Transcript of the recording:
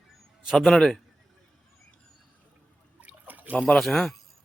সাবধানে রে, বাম্পার আছে। হ্যাঁ।